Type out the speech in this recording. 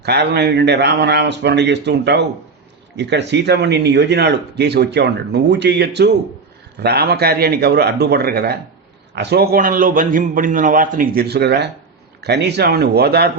కారణం ఏంటంటే రామనామస్మరణ చేస్తూ ఉంటావు, ఇక్కడ సీతమ్మ నిన్ను యోజనాలు చేసి వచ్చావన్నాడు. నువ్వు చెయ్యొచ్చు, రామకార్యానికి ఎవరు అడ్డుపడరు కదా. అశోకవనంలో బంధింపబడిందన్న వార్త నీకు తెలుసు కదా, కనీసం ఆమెను ఓదార్పు.